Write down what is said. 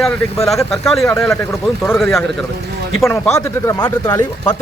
அட்டைக்கு பதிலாக தற்காலிக அடையாள அட்டை கொடுப்பதும் தொடர்கதையாக இருக்கிறது. இப்போ நம்ம பார்த்துட்டு இருக்கிற மாற்றுத்திறனாளி 10